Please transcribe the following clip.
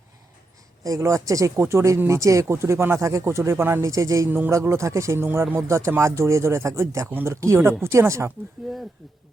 এগুলো হচ্ছে সেই কচুরির নিচে কচুরি পানা থাকে, কচুরি পানার নিচে যেই নোংরাগুলো থাকে সেই নোংরার মধ্যে হচ্ছে মাছ জড়িয়ে জড়িয়ে থাকে। ওই দেখো বন্ধুরা, কি ওটা কুচিয়ে না সাপ?